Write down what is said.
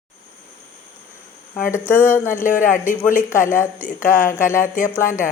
അടുത്തത് നല്ലൊരു അടിപൊളി കലാത്തിയ പ്ലാന്റ്.